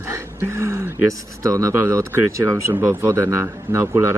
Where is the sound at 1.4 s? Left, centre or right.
Right.